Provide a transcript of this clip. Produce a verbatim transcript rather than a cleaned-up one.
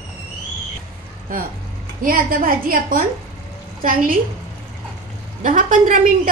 हां, ही आता भाजी आपण चांगली दहा पंधरा मिनिटं.